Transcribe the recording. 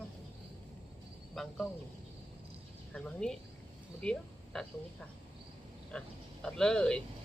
บังกล้องหนู หันมาทางนี้เดี๋ยวตัดตรงนี้ค่ะ อ่ะ ตัดเลย